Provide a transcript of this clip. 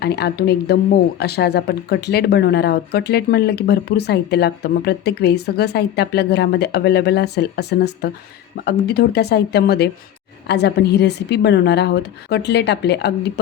आणि आतून एकदम मऊ अशा आज आपण कटलेट बनवणार आहोत. कटलेट म्हणलं की भरपूर साहित्य लागतं, मग प्रत्येक वेळी सगळं साहित्य आपल्या घरामध्ये अवेलेबल असेल असं नसतं. मग अगदी थोडक्या साहित्यामध्ये आज आपण ही रेसिपी बनवणार आहोत. कटलेट आपले अगदी.